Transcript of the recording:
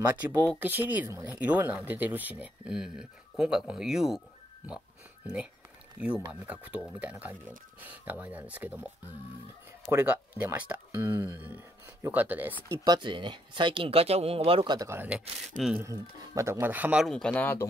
待ちぼうけシリーズもね、いろんなの出てるしね。うん。今回このユーマ、ね。ユーマ味覚糖みたいな感じの名前なんですけども。うん。これが出ました。うん。よかったです。一発でね、最近ガチャ運が悪かったからね。うん。またまたハマるんかなと。